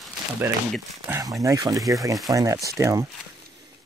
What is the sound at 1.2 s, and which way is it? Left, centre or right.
Speech, right.